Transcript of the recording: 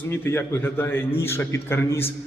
Розуміти, як виглядає ніша під карніз.